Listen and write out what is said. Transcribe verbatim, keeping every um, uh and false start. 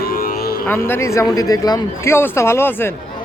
আমদানি যেমনটি দেখলাম। কি অবস্থা, ভালো আছেন?